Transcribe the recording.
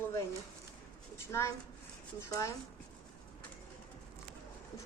Половині. Починаємо, мішаємо.